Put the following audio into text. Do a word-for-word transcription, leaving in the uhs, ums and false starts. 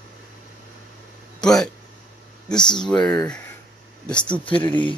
But this is where the stupidity